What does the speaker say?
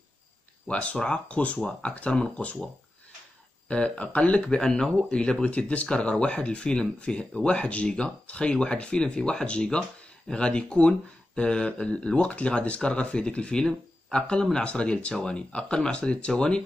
والسرعة قصوى، أكثر من قصوى. قال لك بانه الا بغيتي décharger واحد الفيلم فيه 1 جيجا، تخيل واحد الفيلم فيه 1 جيجا، غادي يكون الوقت اللي غادي décharger فيه ديك الفيلم أقل من 10 ديال الثواني، أقل من 10 ديال الثواني.